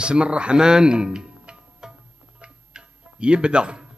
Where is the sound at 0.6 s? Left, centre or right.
Centre.